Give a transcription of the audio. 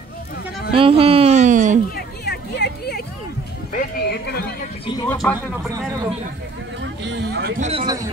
Aquí. Betty, es que los niños chiquitos pasen los primeros.